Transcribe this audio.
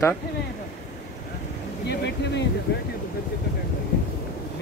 ये बैठे हुए हैं। बैठे तो फिर कितना टाइम लगेगा?